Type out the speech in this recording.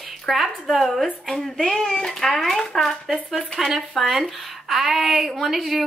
Grabbed those, and then I thought this was kind of fun. I wanted to do